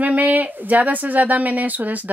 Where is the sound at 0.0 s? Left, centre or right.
Right.